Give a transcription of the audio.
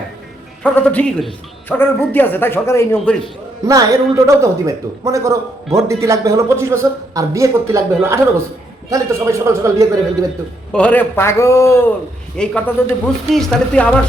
সরকার তো ঠিকই করেছে, সরকারের বুদ্ধি আছে, তাই সরকার এই নিয়ম করেছে। না, এর উল্টোটাও তো হতে পারতো। মনে করো ভোট দিতে লাগবে হলো 25 বছর, আর বিয়ে করতে লাগবে হলো 18 বছর। তাহলে তো সবাই সকাল সকাল বিয়ে করে ফেলতে পারতো। ওরে পাগল, এই কথা যদি বুঝতিস তাহলে তুই আমার।